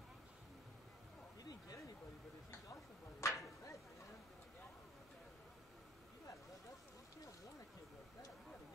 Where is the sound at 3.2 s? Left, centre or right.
Left.